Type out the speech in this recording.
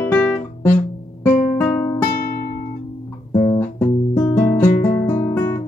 (no speech)